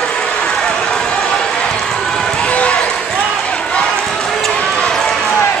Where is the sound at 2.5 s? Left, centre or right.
Left.